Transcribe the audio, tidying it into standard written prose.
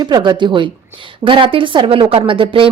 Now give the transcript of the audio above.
प्रगती होईल. घरातील सर्व लोकांमध्ये प्रेम.